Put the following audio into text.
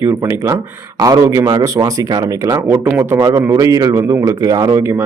Cure பண்ணிக்கலாம். ஆரோக்கியமாக சுவாசிக்க ஆரம்பிக்கலாம். ஒட்டுமொத்தமாக நுரையீரல் வந்து உங்களுக்கு ஆரோக்கியமாக.